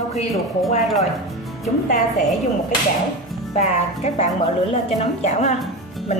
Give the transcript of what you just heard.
Sau khi luộc khổ qua rồi, chúng ta sẽ dùng một cái chảo và các bạn mở lửa lên cho nóng chảo ha. Mình